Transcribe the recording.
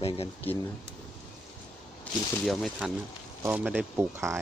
บ่งกันกินนะ กินคนเดียวไม่ทันนะเพราะไม่ได้ปลูกขาย